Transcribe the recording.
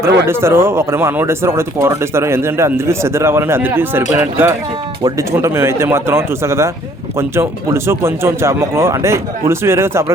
వడ్డిస్తారు, ఒకరేమో అన్నం వడ్డిస్తారు, ఒకరైతే కూర వడ్డిస్తారు. ఎందుకంటే అందరికీ సరి రావాలని అందరికీ సరిపోయినట్టుగా వడ్డించుకుంటాం మేమైతే మాత్రం. చూసారు కదా, కొంచెం పులుసు కొంచెం చేప ముక్కలు, అంటే పులుసు వేరేగా సపరేట్.